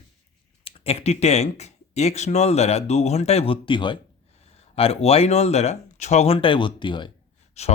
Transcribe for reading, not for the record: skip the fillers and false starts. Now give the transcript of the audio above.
একটি tank x নল দ্বারা 2 ঘন্টায় ভর্তি হয় আর ওয়াই নল দ্বারা 6 ঘন্টায় ভর্তি হয়।